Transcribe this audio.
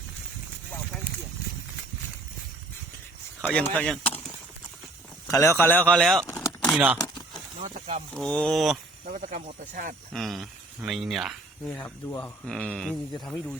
วางแป้งเขียน เขายัง เขาแล้ว เขาแล้ว เขาแล้ว นี่เนาะ นวัตกรรม โอ้ นวัตกรรมของตาชาติ นี่เนี่ย นี่ครับ ดูเอา นี่จะทำให้ดู